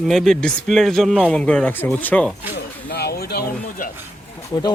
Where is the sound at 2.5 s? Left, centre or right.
Left.